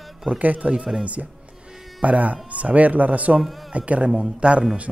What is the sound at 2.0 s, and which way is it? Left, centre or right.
Speech, right.